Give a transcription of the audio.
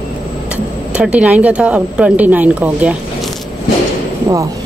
39 का था, अब 29 का हो गया। वाह।